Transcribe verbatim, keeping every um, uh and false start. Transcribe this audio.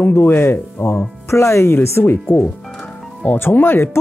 정도의 어, 플라이를 쓰고 있고 어, 정말 예쁘.